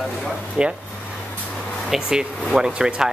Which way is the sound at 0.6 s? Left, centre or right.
Right.